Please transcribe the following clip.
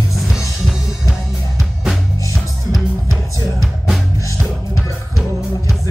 Слышу дыхание, чувствую ветер, что не проходит.